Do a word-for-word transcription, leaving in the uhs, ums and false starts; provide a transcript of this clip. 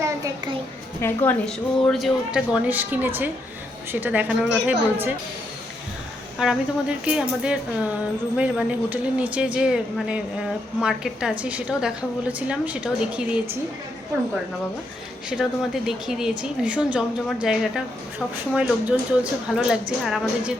দেখাই। হ্যাঁ, গণেশ, ওর যে ও একটা গণেশ কিনেছে সেটা দেখানোর কথাই বলছে। আর আমি তোমাদেরকে আমাদের রুমের মানে হোটেলের নিচে যে মানে মার্কেটটা আছে সেটাও দেখাবো বলেছিলাম, সেটাও দেখিয়ে দিয়েছি। ওরম করে না বাবা, সেটাও তোমাদের দেখিয়ে দিয়েছি। ভীষণ জমজমাট জায়গাটা, সব সময় লোকজন চলছে, ভালো লাগছে। আর আমাদের যে